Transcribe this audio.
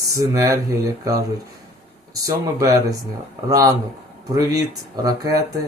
Синергія, як кажуть. 7 березня, ранок, привіт, ракети.